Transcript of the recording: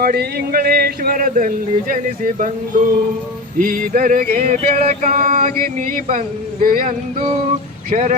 ಇಂಗಳೇಶ್ವರದಲ್ಲಿ ಜನಿಸಿ ಬಂದು, ಈದರೆಗೆ ಬೆಳಕಾಗಿ ನೀ ಬಂದೆ ಎಂದು.